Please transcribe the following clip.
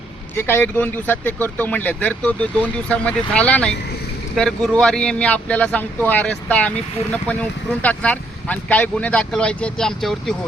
जे काही 1-2 दिवसात ते करतो म्हणले, जर तो 2 दिवसामध्ये झाला नाही तर गुरुवारी मी आपल्याला सांगतो, हा रस्ता आम्ही पूर्णपणे उकरून टाकणार आणि काय गुन्हे दाखल व्हायचे ते आमच्यावरती हो.